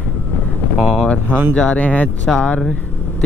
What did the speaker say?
और हम जा रहे हैं 4।